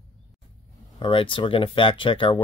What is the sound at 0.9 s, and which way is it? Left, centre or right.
Speech, left.